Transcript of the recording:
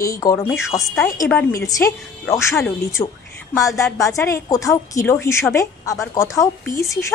এই গরমে সস্তায় এবার মিলছে রসালো লিচু। মালদার বাজারে কোথাও কিলো হিসাবে, আবার কোথাও পিস হিসাবে।